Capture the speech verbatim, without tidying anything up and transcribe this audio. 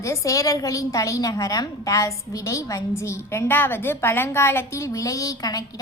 சேரர்களின் தலைநகரம் டேஸ். விடை வஞ்சி. ரெண்டாவது, பழங்காலத்தில் விலையை கணக்கிட.